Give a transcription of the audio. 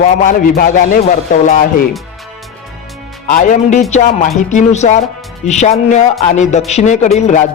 हवामान विभागाने वर्तवला आहे. IMDच्या माहितीनुसार ईशान्य आणि दक्षिणेकडील.